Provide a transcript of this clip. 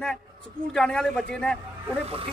न, स्कूल जाने आह्ले बच्चे न, उ'नें।